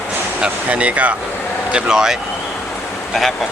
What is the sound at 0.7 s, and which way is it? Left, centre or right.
Speech, right.